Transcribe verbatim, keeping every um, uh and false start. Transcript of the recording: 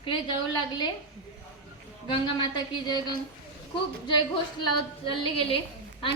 कडे जाऊ लागले. गंगा माता की जय, गंग खूप जयघोष लावत चालले गेले. आणि.